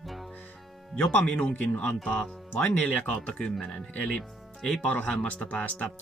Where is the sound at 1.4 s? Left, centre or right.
Left.